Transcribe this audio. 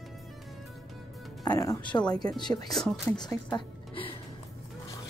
I don't know. She'll like it. She likes little things like that.